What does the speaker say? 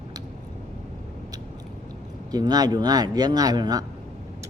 กินง่ายอยู่ง่าย เลี้ยงง่ายพี่น้องเนาะ